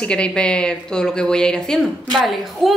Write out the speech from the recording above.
Si queréis ver todo lo que voy a ir haciendo. Vale,